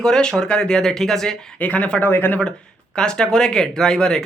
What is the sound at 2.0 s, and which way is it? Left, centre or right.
Speech, left.